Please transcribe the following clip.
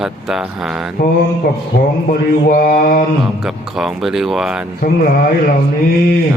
ภัตตาหาร พร้อมกับของบริวาร พร้อมกับของบริวาร ทั้งหลายเหล่านี้